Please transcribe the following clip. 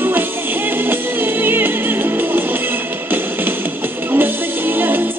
Where the hell do you? Nobody knows.